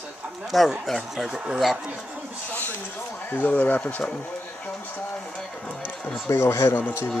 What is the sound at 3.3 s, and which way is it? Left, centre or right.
Speech, left.